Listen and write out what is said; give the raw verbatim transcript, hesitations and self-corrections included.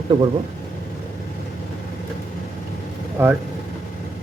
করব। আর।